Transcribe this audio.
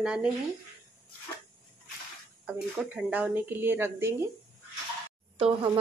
बनाने हैं। अब इनको ठंडा होने के लिए रख देंगे। तो हम।